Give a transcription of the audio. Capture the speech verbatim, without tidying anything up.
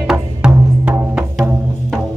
(no speech)